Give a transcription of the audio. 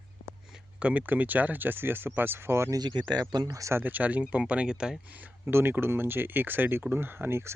कमीत कमी 4, जास्तीत जास्त 5 फवारणी जी घेत आहे आपण साध्या चार्जिंग पंपाने घेत आहे, दोन्हीकडून, म्हणजे एक साईड इकडून आणि एक.